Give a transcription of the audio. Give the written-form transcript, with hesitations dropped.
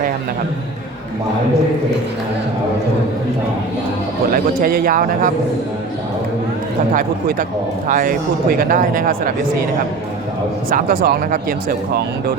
ต้มนะครับ หมายเลข7นางสาวชนทิชา กดไลค์กดแชร์ยาวๆนะครับ ทักทายพูดคุยทักทายพูดคุยกันได้นะครับสำหรับ FC นะครับ3-2นะครับเกมเสิร์ฟของโด